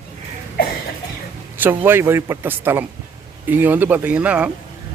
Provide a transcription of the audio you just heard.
செவ்வாய் வழிபட்ட ஸ்தலம். இங்கே வந்து பார்த்திங்கன்னா